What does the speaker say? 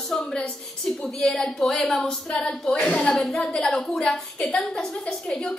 Hombres, si pudiera el poema mostrar al poeta la verdad de la locura que tantas veces creyó.